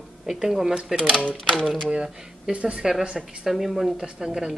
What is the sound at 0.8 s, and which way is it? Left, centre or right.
Speech, centre.